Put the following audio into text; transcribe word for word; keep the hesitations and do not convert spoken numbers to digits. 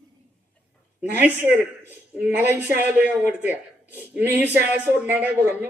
नाही सर, मला ही शाळा लय आवडते. मी ही शाळा सोडणार नाही बघा. मी.